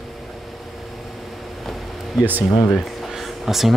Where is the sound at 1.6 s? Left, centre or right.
Centre.